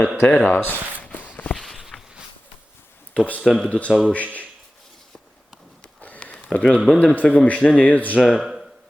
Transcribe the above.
Teraz to wstęp do całości. Natomiast błędem twego myślenia jest, że